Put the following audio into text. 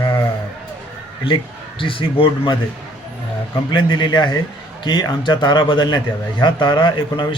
Electricity बोर्डमध्ये complaint दिलेली आहे की आमच्या तारा बदलण्यात याव्या. ह्या तारा 19.